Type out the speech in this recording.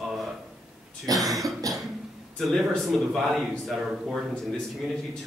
to deliver some of the values that are important in this community to